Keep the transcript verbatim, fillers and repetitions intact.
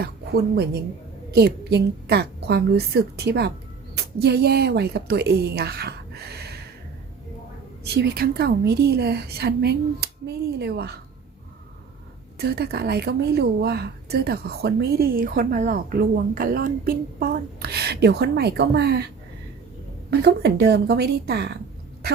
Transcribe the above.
คุณเหมือนยังเก็บยังกักความรู้สึกที่แบบ แย่ๆไว้กับตัวเองอะค่ะ ชีวิตครั้งเก่าไม่ดีเลย ฉันแม่งไม่ดีเลยว่ะ เจอแต่กับอะไรก็ไม่รู้อะเจอแต่กับคนไม่ดี คนมาหลอกลวงกันล่อนปิ้นป้อน เดี๋ยวคนใหม่ก็มา มันก็เหมือนเดิมก็ไม่ได้ต่าง